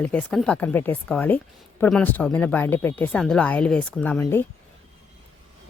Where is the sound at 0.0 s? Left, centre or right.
Centre.